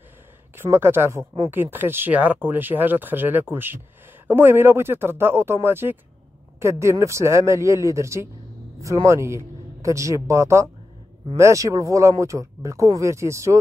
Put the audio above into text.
كيف ما كتعرفوا ممكن تخرج شي عرق ولا شي حاجة تخرج على كلشي. المهم الا بغيتي تردها اوتوماتيك كدير نفس العملية اللي درتي في ال manuel، كتجيب باطا ماشي بال volant moteur، بال convertisseur.